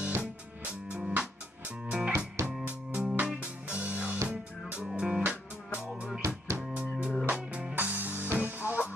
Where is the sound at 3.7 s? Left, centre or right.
Right.